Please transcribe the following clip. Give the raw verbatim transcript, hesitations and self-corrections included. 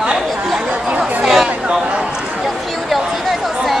要抽著钱来做生。